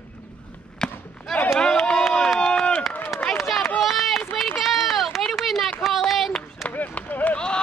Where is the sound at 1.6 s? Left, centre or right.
Centre.